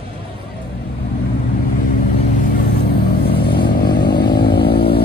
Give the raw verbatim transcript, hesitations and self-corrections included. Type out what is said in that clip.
(no speech)